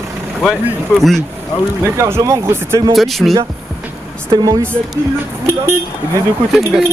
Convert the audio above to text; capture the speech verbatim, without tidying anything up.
Ouais, on peut. Oui. Ah oui, oui. Mec, largement, gros, c'est tellement lisse, Touch me. Mon gars. C'est tellement lisse. Et des deux côtés, mon gars.